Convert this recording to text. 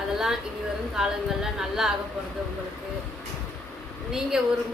அதெல்லாம் இனி வரும் காலங்களில் நல்லா ஆக போகிறது உங்களுக்கு. நீங்கள் ஒரு.